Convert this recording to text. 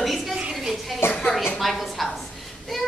These guys are going to be attending a party at Michael's house. They're